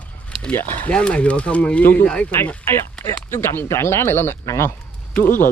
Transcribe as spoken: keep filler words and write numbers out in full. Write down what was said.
Dạ. Đá mày rửa không mà chú chú ấy không. Ai, ai, ai, chú cầm tảng đá này lên nè, nặng không? Chú ước lượng.